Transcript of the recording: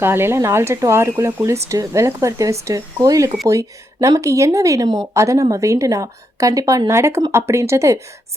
காலையில் 4:30 to 6க்குள்ளே குளிச்சுட்டு விளக்கு பருத்தி வச்சுட்டு கோயிலுக்கு போய் நமக்கு என்ன வேணுமோ அதை நம்ம வேண்டுனா கண்டிப்பாக நடக்கும் அப்படின்றது.